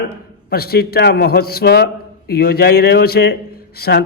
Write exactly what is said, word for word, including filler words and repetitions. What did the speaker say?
પ્રતિષ્ઠા મહોત્સવ યોજાઈ રહ્યો છે.